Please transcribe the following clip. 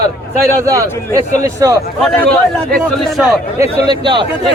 4000, 4100, 4100, 41 টাকা।